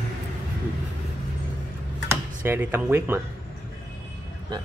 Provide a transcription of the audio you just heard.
Xe đi tâm quyết mà. Đó.